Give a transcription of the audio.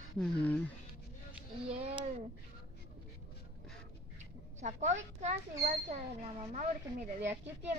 Y él sacó casi igual que la mamá, porque mire, de aquí tiene.